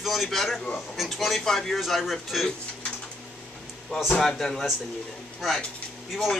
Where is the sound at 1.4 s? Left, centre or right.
Centre.